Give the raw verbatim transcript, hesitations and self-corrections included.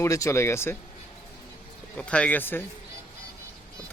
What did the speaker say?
উড়ে চলে গেছে, কোথায় গেছে?